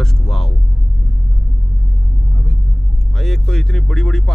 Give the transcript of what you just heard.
Wow. अभी भाई एक तो इतनी बड़ी बड़ी।